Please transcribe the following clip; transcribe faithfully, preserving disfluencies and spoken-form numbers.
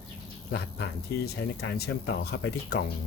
รหัสผ่านที่ใช้ในการเชื่อมต่อเข้าไปที่กล่อง